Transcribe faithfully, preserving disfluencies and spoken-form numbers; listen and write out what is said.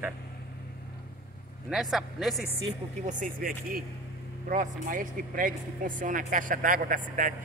Nessa, nesse círculo que vocês vê aqui, próximo a este prédio que funciona a caixa d'água da cidade.